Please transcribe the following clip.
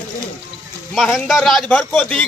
महेंद्र राजभर को दी।